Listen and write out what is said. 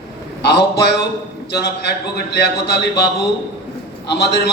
আহ্বায়ক জনাব অ্যাডভোকেট লিয়াকত আলী বাবু আমাদের।